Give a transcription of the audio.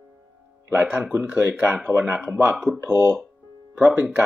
หลายท่านคุ้นเคยการภาวนาคำว่าพุทโธ เพราะเป็นกา